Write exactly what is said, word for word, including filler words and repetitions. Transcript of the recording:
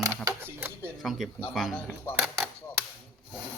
นะครับ สิ่งที่เป็น ช่องเก็บหูฟัง อามานะหรือความรับผิดชอบของของ